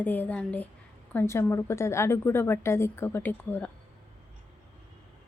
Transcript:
కదండి, కొంచెం ఉడుకుతుంది, అడుగు కూడా పట్టదు ఇంకొకటి కూర.